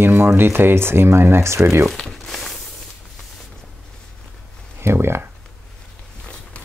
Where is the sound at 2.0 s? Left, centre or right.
Centre.